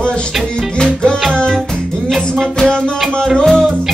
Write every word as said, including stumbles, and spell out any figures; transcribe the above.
Аж три гига, и несмотря на мороз.